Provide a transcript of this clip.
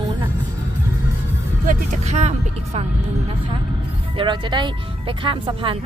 นู้นอะ เพื่อที่จะข้ามไปอีกฝั่งหนึ่งนะคะ เดี๋ยวเราจะได้ไปข้ามสะพาน